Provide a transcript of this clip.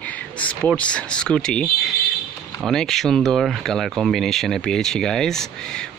Sports scooty, অনেক সুন্দর colour কম্বিনেশনে পেয়েছি গাইজ।